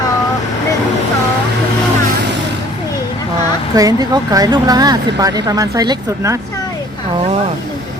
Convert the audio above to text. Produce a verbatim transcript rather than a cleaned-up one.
หนึ่งจุดสองหนึ่งจุดสามหนึ่งจุดสี่นะ อ๋อ คะ เคยเห็นที่เขาขายลูกละห้าสิบบาทนี่ประมาณไซส์เล็กสุดนะ ใช่ค่ะ อ๋อ แล้วก็มีหนึ่งจุด